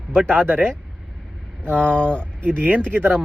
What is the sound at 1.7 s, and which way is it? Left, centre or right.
Speech, left.